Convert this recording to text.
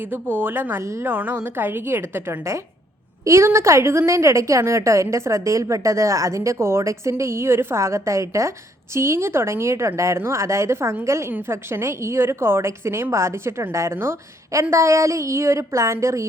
ഇതുപോലെ നല്ലോണം ഒന്ന് കഴുകിയെടുത്തിട്ടുണ്ട്. ഇതൊന്ന് കഴുകുന്നതിൻ്റെ ഇടയ്ക്കാണ് കേട്ടോ എൻ്റെ ശ്രദ്ധയിൽപ്പെട്ടത്, അതിൻ്റെ കോഡെക്സിൻ്റെ ഈ ഒരു ഭാഗത്തായിട്ട് ചീഞ്ഞു തുടങ്ങിയിട്ടുണ്ടായിരുന്നു. അതായത് ഫംഗൽ ഇൻഫെക്ഷന് ഈ ഒരു കോഡെക്സിനെയും ബാധിച്ചിട്ടുണ്ടായിരുന്നു. എന്തായാലും ഈ ഒരു പ്ലാന്റ്